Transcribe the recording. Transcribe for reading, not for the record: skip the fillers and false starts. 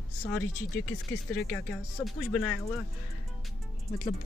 सारी चीज़ें किस किस तरह क्या क्या सब कुछ बनाया हुआ है, मतलब।